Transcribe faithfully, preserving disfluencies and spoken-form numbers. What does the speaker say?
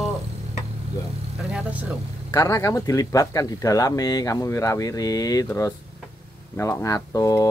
Ya. Ternyata seru. Karena kamu dilibatkan di dalamnya, kamu wirawiri terus melok ngatur.